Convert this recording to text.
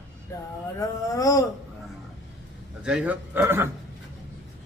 যাই হোক।